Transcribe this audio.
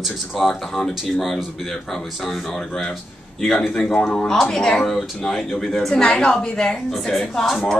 6 o'clock, the Honda team riders will be there probably signing autographs. You got anything going on I'll tomorrow, tonight? You'll be there tonight? Tonight I'll be there, okay. 6 o'clock. Tomorrow.